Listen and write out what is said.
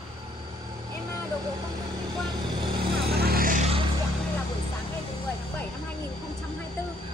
Em đồ gỗ công thương Tuyên Quang chào các bác các anh chị ạ. Hôm nay là buổi sáng ngày 10 tháng 7 năm 2024.